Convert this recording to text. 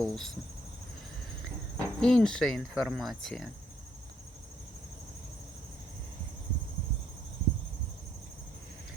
Соусу. Інша інформація.